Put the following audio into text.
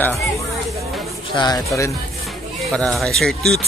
Sa ito rin para kay Sir Toots.